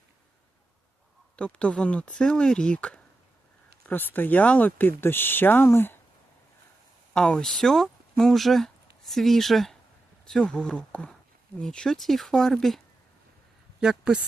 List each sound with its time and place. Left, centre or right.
1.4 s speech: centre; by 6.0 s left
7.1 s speech: centre
13.8 s speech: centre